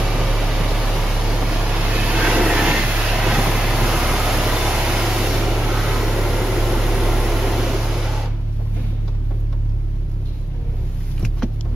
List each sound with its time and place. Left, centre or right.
0.1 s vehicle: centre
1.6 s vehicle: right